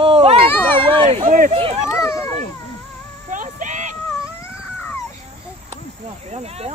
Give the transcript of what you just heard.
No way! Cross it!